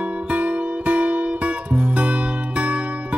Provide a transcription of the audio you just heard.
(no speech)